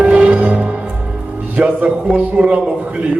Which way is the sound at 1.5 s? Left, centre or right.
Right.